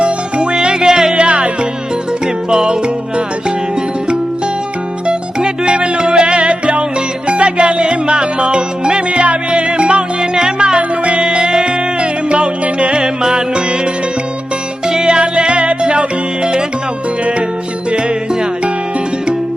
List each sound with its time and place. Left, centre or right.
0.0 s music: right
1.1 s music: right
2.5 s music: right
5.0 s music: right
9.2 s music: right
10.8 s music: right
11.2 s music: right
12.9 s music: right
14.8 s music: right